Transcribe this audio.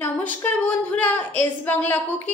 নমস্কার বন্ধুরা, S Bangla cooking.